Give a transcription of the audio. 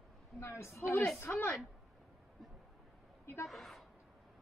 Nice. nice. Hold it. Come on. You got this.